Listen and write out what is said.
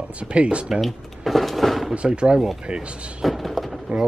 It's a paste, man. Looks like drywall paste. Well,